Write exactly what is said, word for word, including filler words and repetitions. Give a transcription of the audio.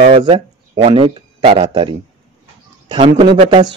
পাওয়া যায় অনেক তাড়াতাড়ি। থানকুনি পাতা।